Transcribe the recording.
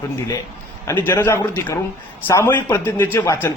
दिले आणि जनजागृती करून सामूहिक प्रतिज्ञेचे वाचन.